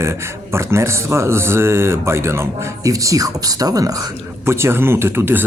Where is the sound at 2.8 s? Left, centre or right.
Right.